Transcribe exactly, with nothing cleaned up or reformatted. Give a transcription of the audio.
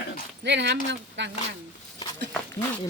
เล่นห้ามตั้งนั่ง อืม